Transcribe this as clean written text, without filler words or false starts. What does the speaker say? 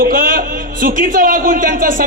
लोक चुकीचं वागून त्यांचा.